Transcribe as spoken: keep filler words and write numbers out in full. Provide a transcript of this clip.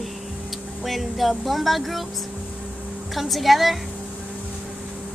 When the bomba groups come together.